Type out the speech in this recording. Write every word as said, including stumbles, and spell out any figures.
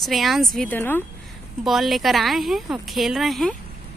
श्रेयांश भी दोनों बॉल लेकर आए हैं और खेल रहे हैं।